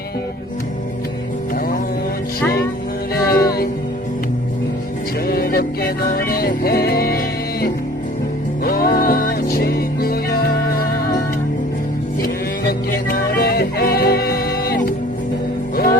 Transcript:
오 친구야, 즐겁게 노래해. 오 친구야, 즐겁게 노래해. 오.